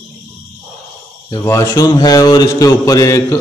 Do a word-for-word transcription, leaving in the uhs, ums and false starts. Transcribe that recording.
ये वॉशरूम है और इसके ऊपर एक।